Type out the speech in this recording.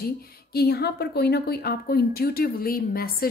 कि यहाँ पर कोई ना कोई आपको इंट्यूटिवली मैसेज।